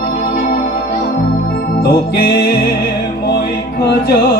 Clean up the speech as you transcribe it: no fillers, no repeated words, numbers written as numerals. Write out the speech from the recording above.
Toke moi khojor.